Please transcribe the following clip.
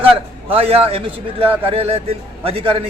हा या MSEBतल्या कार्यालयातील अधिकाऱ्यांनी.